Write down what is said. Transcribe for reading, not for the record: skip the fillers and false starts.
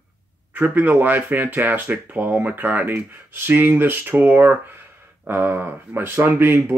Tripping the Live Fantastic, Paul McCartney, seeing this tour, my son being born.